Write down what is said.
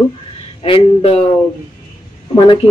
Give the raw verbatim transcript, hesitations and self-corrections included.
And మనకి.